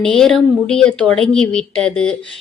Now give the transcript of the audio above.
நேரம் முடிய தொடங்கிவிட்டது.